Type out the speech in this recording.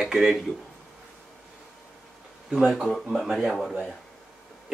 Rekererio. Rĩu marĩagwo andũ aya.